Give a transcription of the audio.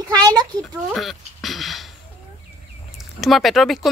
খাই লো খিটো। তোমাৰ পেটৰ বিষ।